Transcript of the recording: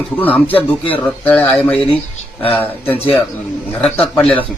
फुटून आमच्या डोके रक्ताळ्या आयमाईनी त्यांच्या रक्तात पडलेला असून.